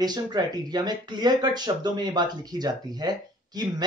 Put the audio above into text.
Criteria में clear cut शब्दों में ये बात लिखी जाती है कि।